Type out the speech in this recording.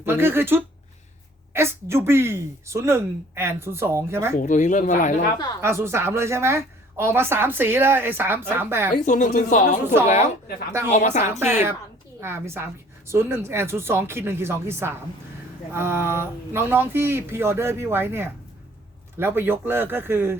มันก็คือชุด SUB 01 and 02 ใช่ไหม โอ้โหตัวนี้เลื่อนมาหลายรอบ 03 เลยใช่ไหม ออกมา 3 สีเลยไอ้สามแบบ เอ้ย01 02ถูกแล้ว แต่ แต่ออกมาสามแบบ มี3 01 and 02-1-2-3น้องๆที่ pre-order พี่ไว้เนี่ย แล้วไปยกเลิกก็คือ